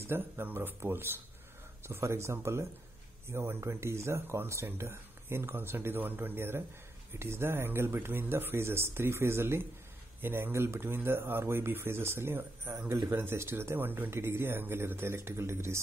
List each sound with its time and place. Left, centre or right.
0.1 s speech: right
13.1 s speech: right